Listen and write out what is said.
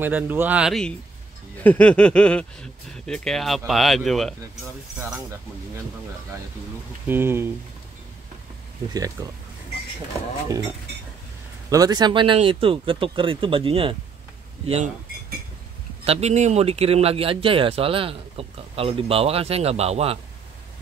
Medan 2 hari. Iya. Ya kayak apaan coba? Kira-kira, tapi sekarang udah mendingan, Bang, nggak kayak dulu. Ini si Eko. Lo berarti sampai yang itu ketuker itu bajunya. Yang tapi ini mau dikirim lagi aja ya, soalnya kalau dibawa kan saya nggak bawa.